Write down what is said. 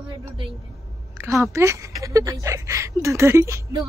कहाँ पे? दुदई।